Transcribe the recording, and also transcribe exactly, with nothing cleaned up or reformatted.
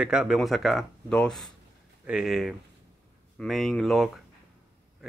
Vemos acá dos eh, main log.